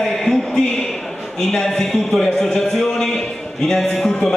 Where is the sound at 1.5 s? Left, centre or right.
Centre.